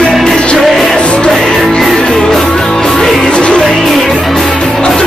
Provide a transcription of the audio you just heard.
And he's dressed brand new. He's clean.